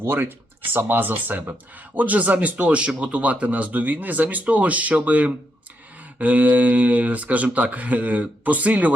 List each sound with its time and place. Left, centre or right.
0.0 s speech: right